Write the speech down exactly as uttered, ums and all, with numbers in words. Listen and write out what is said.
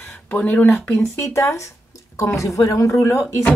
Poner unas pincitas como si fuera un rulo y se